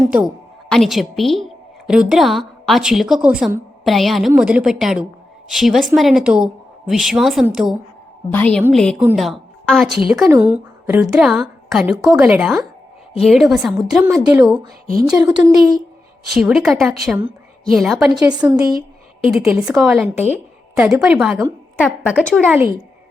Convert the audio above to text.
తో అని చెప్పి రుద్ర ఆ చిలుక కోసం ప్రయాణం మొదలుపెట్టాడు. శివస్మరణతో, విశ్వాసంతో, భయం లేకుండా. ఆ చిలుకను రుద్ర కనుక్కోగలడా? ఏడవ సముద్రం మధ్యలో ఏం జరుగుతుంది? శివుడి కటాక్షం ఎలా పనిచేస్తుంది? ఇది తెలుసుకోవాలంటే తదుపరి భాగం తప్పక చూడాలి.